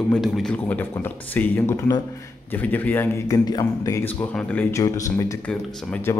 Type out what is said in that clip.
May déglu, jël ko nga def ko, ndax sëy yëngatu na, jafe-jafe yaa ngi gën di am. Da ngay gis koo xam ne da lay joytu: sama jëkkër, sama jabar.